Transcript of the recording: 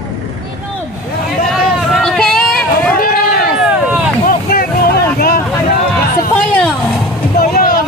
Minum. Oke, Biras. Sepoyong.